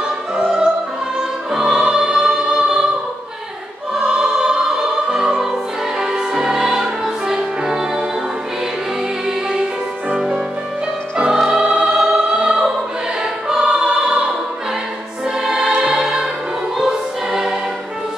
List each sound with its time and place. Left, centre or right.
0.5 s music: centre
3.9 s music: centre
10.1 s music: centre
13.2 s choir: centre
15.6 s music: centre